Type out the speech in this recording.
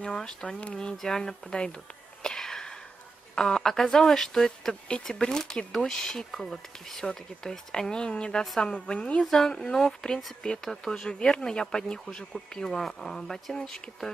Поняла, что они мне идеально подойдут. Оказалось, что эти брюки до щиколотки все-таки, то есть они не до самого низа, но в принципе это тоже верно. Я под них уже купила ботиночки.